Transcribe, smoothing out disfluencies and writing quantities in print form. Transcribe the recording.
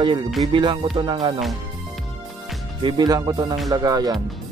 Bibilhan ko to ng ano, bibilhan ko to ng lagayan.